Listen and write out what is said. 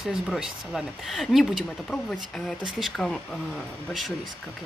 Сбросится. Ладно, не будем это пробовать, это слишком большой риск, как я